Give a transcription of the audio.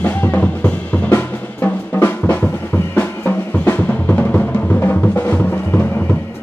(no speech)